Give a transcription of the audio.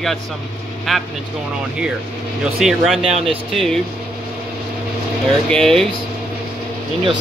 Got some happenings going on here. You'll see it run down this tube. There it goes. Then you'll